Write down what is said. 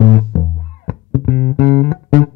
(no speech)